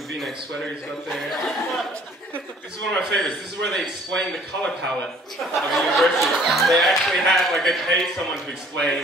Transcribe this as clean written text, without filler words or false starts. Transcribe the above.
V-neck sweater he's got there. This is one of my favorites. This is where they explain the color palette of the university. They actually had, like, they paid someone to explain.